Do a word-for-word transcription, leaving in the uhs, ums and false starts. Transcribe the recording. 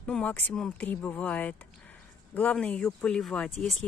Ну, максимум три бывает. Главное ее поливать. Если